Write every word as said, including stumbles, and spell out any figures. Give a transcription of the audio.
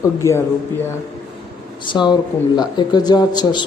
અગિયાર રૂપિયા. સાવરકુંડલા એક હજાર છસો.